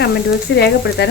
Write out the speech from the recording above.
Comment ബോക്സിൽ രേഖപ്പെടുത്താനും.